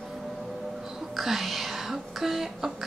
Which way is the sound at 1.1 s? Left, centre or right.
Centre.